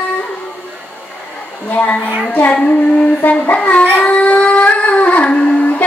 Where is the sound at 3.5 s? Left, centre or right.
Left.